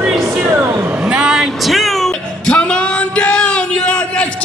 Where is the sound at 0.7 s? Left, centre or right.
Centre.